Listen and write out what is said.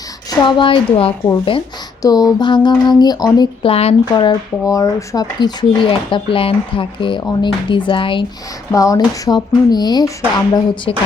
সবাই দোয়া করবেন। তো ভাঙাভাঙি অনেক প্ল্যান করার পর সব কিছুরই একটা প্ল্যান থাকে, অনেক ডিজাইন বা অনেক স্বপ্ন নিয়ে আমরা হচ্ছে।